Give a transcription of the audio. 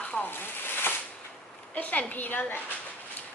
ของ S&P นั่นแหละ